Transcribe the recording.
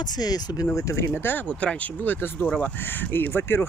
Особенно в это время, да, вот раньше было это здорово. И, во-первых,